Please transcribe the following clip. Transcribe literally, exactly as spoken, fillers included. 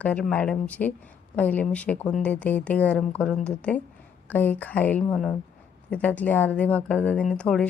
मॅडमची पहिले मी शेकून देते, इथे गरम करून देते, काही खाईल म्हणून. ते त्यातली अर्धी भाकर तर तिने थोडी.